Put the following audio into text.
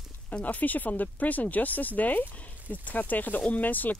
Een affiche van de Prison Justice Day. Dit gaat tegen de onmenselijke